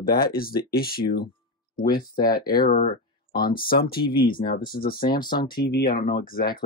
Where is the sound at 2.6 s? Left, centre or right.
Left.